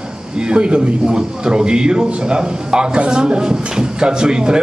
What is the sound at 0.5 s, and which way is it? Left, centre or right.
Speech, right.